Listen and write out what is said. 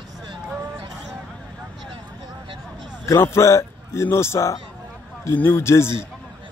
Grand frère Innocent du New Jersey.